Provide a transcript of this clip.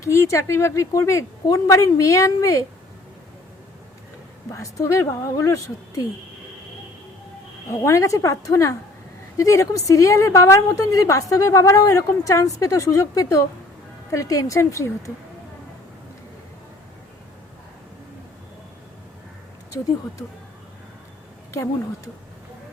কি চাকরি বাকরি করবে, কোন বাড়ির মেয়ে আনবে। বাস্তবের বাবাগুলো সত্যি ভগবানের কাছে প্রার্থনা, যদি এরকম সিরিয়ালের বাবার মতন যদি বাস্তবের বাবারাও এরকম চান্স পেত, সুযোগ পেত, তাহলে টেনশন ফ্রি হতো। যদি হতো কেমন হতো।